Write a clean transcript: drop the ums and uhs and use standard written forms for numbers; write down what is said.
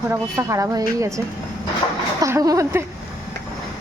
অবস্থা খারাপ হয়েই গেছে তার মধ্যে।